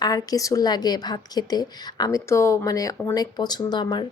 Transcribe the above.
আর কিছু লাগে ভাত খেতে? আমি তো মানে অনেক পছন্দ আমার।